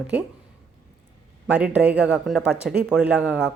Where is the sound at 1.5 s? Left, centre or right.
Centre.